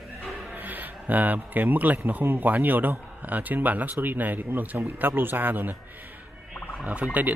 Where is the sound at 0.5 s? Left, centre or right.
Right.